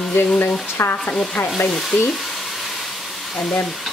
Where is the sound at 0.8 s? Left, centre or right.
Left.